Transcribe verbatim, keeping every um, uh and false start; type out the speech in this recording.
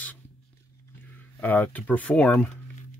Uh, to perform.